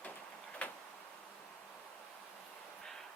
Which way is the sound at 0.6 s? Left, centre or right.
Left.